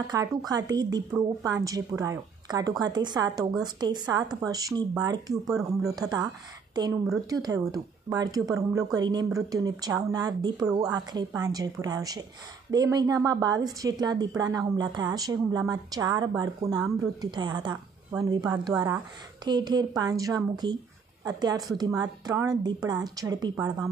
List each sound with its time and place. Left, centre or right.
0.1 s a woman's voice: centre